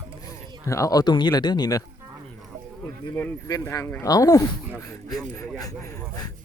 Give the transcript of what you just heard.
เอาตรงนี้แหละเด้อนี่นะ นิมนต์เว้นทางไว้ เอ้า ครับผมเว้นระยะ